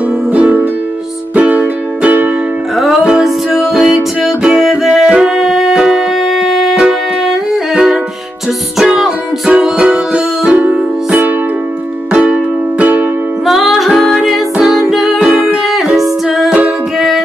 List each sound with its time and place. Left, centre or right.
0.3 s music: right
3.0 s music: centre
13.5 s music: centre
16.4 s music: right